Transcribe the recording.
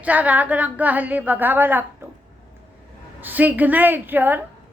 रागरंग हल्ली बघावा लागतो. सिग्नेचर.